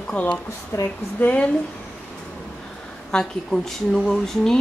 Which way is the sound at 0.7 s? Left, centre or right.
Left.